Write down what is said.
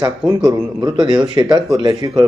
खून करून मृतदेह शेतात पुरल्याची.